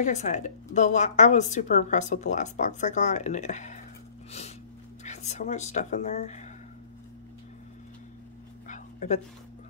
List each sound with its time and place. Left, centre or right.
0.0 s a woman's voice: left
5.0 s speech: left
8.6 s dog: left